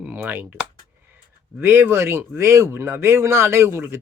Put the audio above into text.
Mind. Wavering, வேவ்னா அலை உங்களுக்கு.